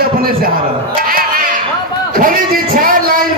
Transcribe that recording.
अपने से हारल। कवि जी 4 लाइन।